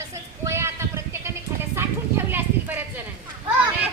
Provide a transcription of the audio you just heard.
तसंच पोळ्या आता प्रत्येकाने खाल्या, साठवून ठेवल्या असतील बऱ्याच जणांनी.